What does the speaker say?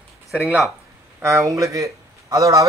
சரிங்களா? உங்களுக்கு அதோட.